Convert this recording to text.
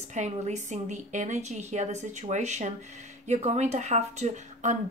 Pain, releasing the energy here, the situation. You're going to have to